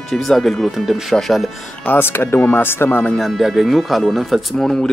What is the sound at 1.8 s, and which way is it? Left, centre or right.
Speech, left.